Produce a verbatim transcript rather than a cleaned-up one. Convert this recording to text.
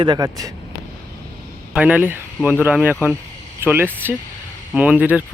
দেখাচ্ছি। ফাইনালি বন্ধুরা, আমি এখন চলে এসেছি মন্দিরের।